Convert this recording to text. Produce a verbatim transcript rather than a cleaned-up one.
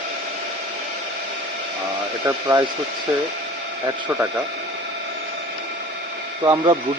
এটার প্রাইস হচ্ছে একশো টাকা। তো আমরা ব্রুডিং।